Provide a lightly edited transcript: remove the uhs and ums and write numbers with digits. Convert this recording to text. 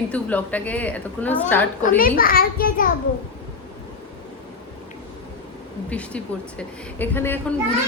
কিন্তু ব্লগটাকে এতক্ষণও স্টার্ট করিনি। পার্কে যাব। বৃষ্টি পড়ছে এখানে এখন। বুড়ি।